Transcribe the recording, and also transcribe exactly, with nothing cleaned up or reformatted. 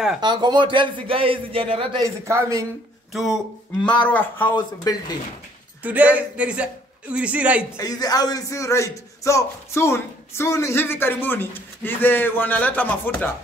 Uncle Mo tells the guys generator is coming to Marwa House building. Today there is a we see right. Is I will see right. So soon, soon hivi karibuni is wanaleta mafuta.